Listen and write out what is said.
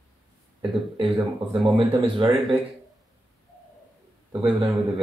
If the momentum is very big, the wavelength will be